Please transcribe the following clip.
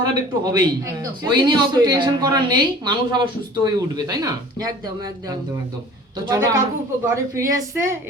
খারাপ একটু হবেই, ওই নিয়ে অত টেনশন করার নেই, মানুষ আবার সুস্থ হয়ে উঠবে, তাই না? একদম একদম একদম একদম। তো চলো কাকু ঘরে ফিরে এসছে।